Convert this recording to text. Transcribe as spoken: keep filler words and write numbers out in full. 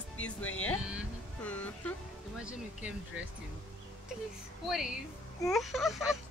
This way, yeah? Mm-hmm. Mm-hmm. Imagine we came dressed in this. What is?